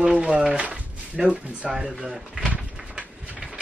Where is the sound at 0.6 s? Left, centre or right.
Right.